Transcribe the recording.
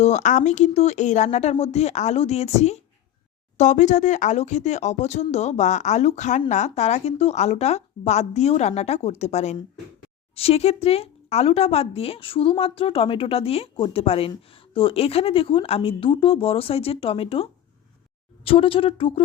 তো আমি কিন্তু এই রান্নাটার মধ্যে আলু দিয়েছি, তবে যাদের আলু খেতে অপছন্দ বা আলু খান না তারা কিন্তু আলুটা বাদ দিয়েও রান্নাটা করতে পারেন। সেক্ষেত্রে আলুটা বাদ দিয়ে শুধুমাত্র টমেটোটা দিয়ে করতে পারেন। তো এখানে দেখুন আমি দুটো বড় সাইজের টমেটো ছোট ছোট টুকরো।